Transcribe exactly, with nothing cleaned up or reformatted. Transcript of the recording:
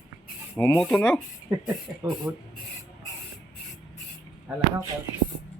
Mumuto na. Alam ko.